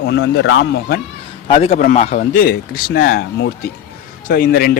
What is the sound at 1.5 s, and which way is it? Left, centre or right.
A man's voice, left.